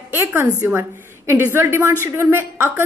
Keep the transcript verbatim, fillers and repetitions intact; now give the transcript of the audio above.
A consumer. Individual demand schedule में।